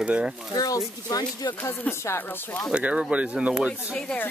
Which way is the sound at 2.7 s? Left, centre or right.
Centre.